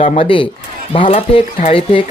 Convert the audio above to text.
मध्ये भालाफेक, थाळीफेक.